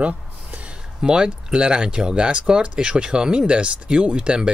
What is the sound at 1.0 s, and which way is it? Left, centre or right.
Speech, centre.